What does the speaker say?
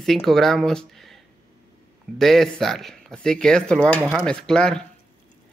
5 gramos de sal. Así que esto lo vamos a mezclar.